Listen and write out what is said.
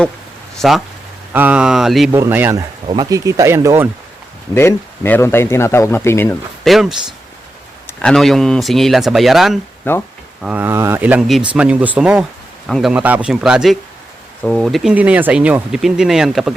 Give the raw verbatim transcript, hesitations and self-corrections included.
Sa ah, labor na yan. O, makikita yan doon. Then, meron tayong tinatawag na payment terms. Ano yung singilan sa bayaran, no? Ah, ilang gives man yung gusto mo hanggang matapos yung project. So, depende na yan sa inyo. Depende na yan kapag.